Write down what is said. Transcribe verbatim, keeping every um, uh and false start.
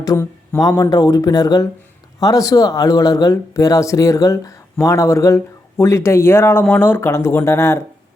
மற்றும் மாமன்ற உறுப்பினர்கள், அரசு அலுவலர்கள், பேராசிரியர்கள், மாணவர்கள் உள்ளிட்ட ஏராளமானோர் கலந்து கொண்டனர்.